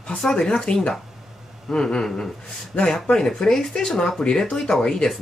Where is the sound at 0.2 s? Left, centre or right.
Centre.